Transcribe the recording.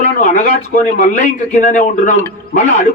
అనగార్చుకొని మళ్ళీ ఇంకా కిందనే ఉంటున్నాం. మళ్ళీ అడుగు.